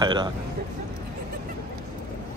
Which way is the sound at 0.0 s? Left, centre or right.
Centre.